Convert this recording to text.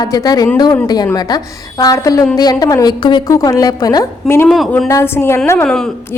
బాధ్యత రెండూ ఉంటాయి అన్నమాట. ఆడపిల్ల ఉంది అంటే మనం ఎక్కువ ఎక్కువ కొనలేకపోయినా మినిమం ఉండాల్సినవి అన్నా మనం.